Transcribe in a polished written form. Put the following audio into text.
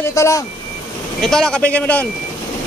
Ito lang. Ito lang, kabigay mo doon.